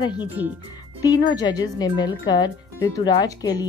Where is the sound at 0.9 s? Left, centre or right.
Centre.